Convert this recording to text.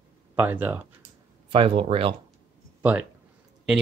by the 5-volt rail. But